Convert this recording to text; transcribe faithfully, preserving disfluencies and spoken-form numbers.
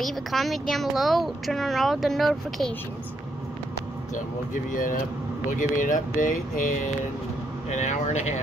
Leave a comment down below. Turn on all the notifications. So we'll give you an up, we'll give you an update in an hour and a half.